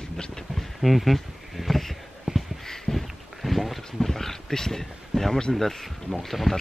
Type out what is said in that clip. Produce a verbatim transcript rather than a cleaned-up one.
Нарт. Аа. Монгол гэсэн дээр бахархдаг шүү дээ. Ямар сандал Монголын.